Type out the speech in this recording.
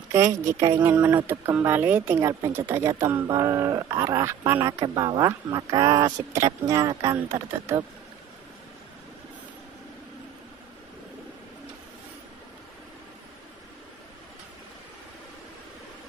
Oke, jika ingin menutup kembali, tinggal pencet aja tombol arah panah ke bawah, maka zip drive-nya akan tertutup.